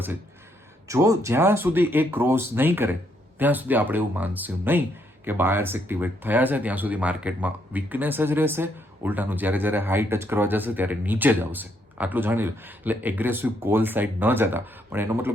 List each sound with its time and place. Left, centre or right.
0.9 s speech: centre